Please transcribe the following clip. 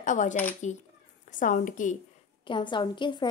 आवाज़ आएगी साउंड की। क्या साउंड की?